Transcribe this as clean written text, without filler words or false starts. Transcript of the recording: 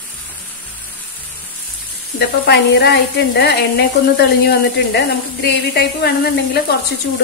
ഇതിപ്പോ പനീറായിട്ടുണ്ട്, എണ്ണയൊക്കെ ഒന്ന് തെളിഞ്ഞു വന്നിട്ടുണ്ട്. നമുക്ക് ഗ്രേവി ടൈപ്പ് വേണമെന്നുണ്ടെങ്കിൽ കുറച്ച് ചൂട്